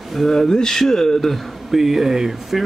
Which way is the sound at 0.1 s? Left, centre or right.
Centre.